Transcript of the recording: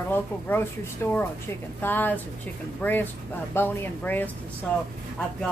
Local grocery store on chicken thighs and chicken breast, bone-in breast, and so I've got.